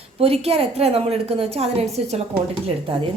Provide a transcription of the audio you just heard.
പൊരിക്കാൻ എത്ര നമ്മൾ എടുക്കുന്നത് വെച്ചാൽ അതിനനുസരിച്ചുള്ള ക്വാണ്ടിറ്റിയിൽ എടുത്താൽ മതി.